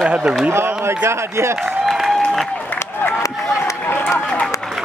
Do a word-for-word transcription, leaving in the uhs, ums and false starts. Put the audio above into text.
I had the rebound. Oh my God, yes.